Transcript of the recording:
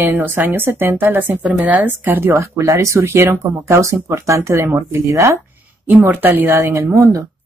En los años 70, las enfermedades cardiovasculares surgieron como causa importante de morbilidad y mortalidad en el mundo.